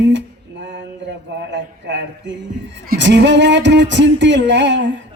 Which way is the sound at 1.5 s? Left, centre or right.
Right.